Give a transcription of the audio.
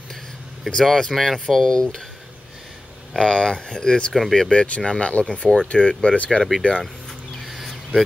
Exhaust manifold, it's going to be a bitch, and I'm not looking forward to it, but it's got to be done. The